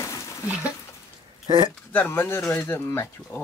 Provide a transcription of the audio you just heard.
Zar man roi za ma chu.